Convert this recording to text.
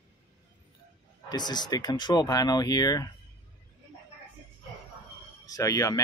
This is the control panel here. So you are